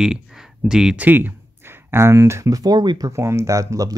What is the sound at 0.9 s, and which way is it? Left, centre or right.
Speech, right.